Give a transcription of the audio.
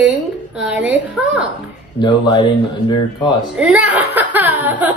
Are hot. No lighting under cost. No!